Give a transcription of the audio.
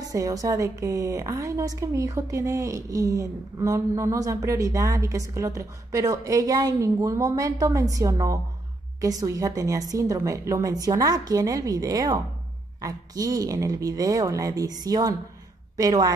O sea, de que, ay, no, es que mi hijo tiene y no nos dan prioridad y que eso que lo otro. Pero ella en ningún momento mencionó que su hija tenía síndrome. Lo menciona aquí en el video, en la edición. Pero